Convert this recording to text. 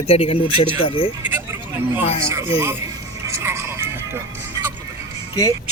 தேடி கண்டுபிடிச்சி எடுத்தார். கே.